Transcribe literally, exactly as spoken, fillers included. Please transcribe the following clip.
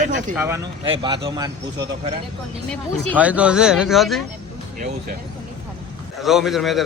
ખાવાનું એ બાધોમાં પૂછો તો ખરા. મેં પૂછી. ખાઈ તો છે, નથી ખાતી. એવું છે. જો મિત્રો, મેં.